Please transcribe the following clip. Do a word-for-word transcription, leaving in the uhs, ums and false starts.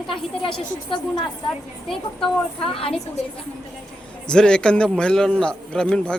काहीतरी असे सुप्त गुण असतात, ते फक्त ओळखा आणि पुढे जा. जर एखाद्या महिलांना ग्रामीण भाग.